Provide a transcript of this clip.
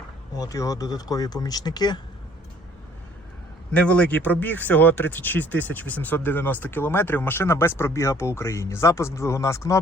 От його додаткові помічники. Невеликий пробіг, всього 36 890 км. Машина без пробіга по Україні. Запуск двигуна з кнопки.